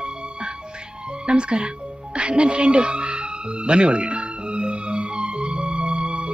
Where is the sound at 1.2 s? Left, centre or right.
Right.